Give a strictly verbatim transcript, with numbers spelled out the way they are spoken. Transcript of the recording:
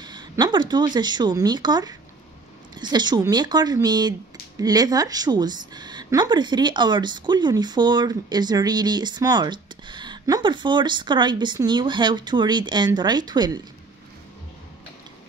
Number two, the shoemaker the shoemaker made leather shoes. Number three, our school uniform is really smart. Number four, scribes knew how to read and write well.